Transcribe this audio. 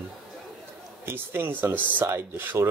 These things on the side, the shoulder